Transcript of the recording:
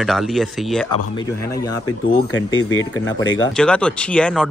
डाल दिया, सही है। अब हमें जो है ना यहाँ पे 2 घंटे वेट करना पड़ेगा। जगह तो अच्छी है, नॉट।